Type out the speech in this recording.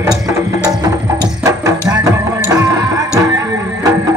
କଥା।